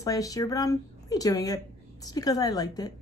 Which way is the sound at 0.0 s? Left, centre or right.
Centre.